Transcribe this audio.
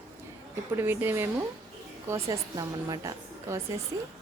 ఇప్పుడు వీటిని మేము కోసేస్తున్నాం అనమాట. కోసేసి.